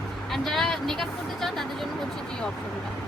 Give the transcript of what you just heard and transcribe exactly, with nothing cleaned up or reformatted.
আর যারা মেকআপ করতে চান, তাদের জন্য হচ্ছে যে অপশনটা।